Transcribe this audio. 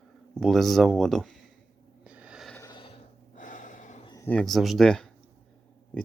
Були з заводу. Як завжди, від